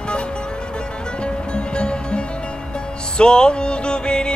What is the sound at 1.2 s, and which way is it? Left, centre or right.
Music, left.